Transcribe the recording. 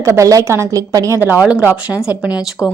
Bell ஐக்கானை click பண்ணி அதில் ஆளுங்கிற ஆப்ஷனை செட் பண்ணி வச்சுக்கோங்க.